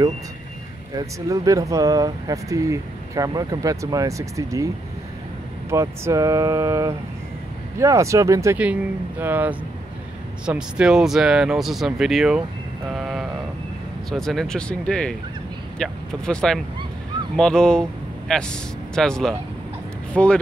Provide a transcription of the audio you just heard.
Built. It's a little bit of a hefty camera compared to my 60D, but yeah, so I've been taking some stills and also some video, so it's an interesting day. Yeah, for the first time, Model S Tesla, full